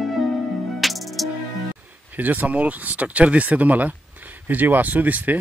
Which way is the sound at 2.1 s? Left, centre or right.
Right.